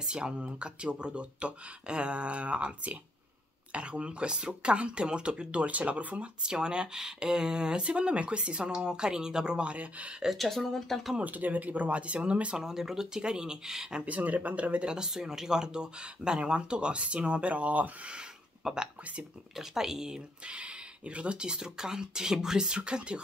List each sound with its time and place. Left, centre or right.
0.0 s speech: right
6.4 s speech: right
10.3 s speech: centre
11.2 s speech: right
12.5 s speech: centre
14.0 s speech: right
14.9 s speech: centre; by 18.1 s right
18.1 s a sound: centre
19.5 s speech: centre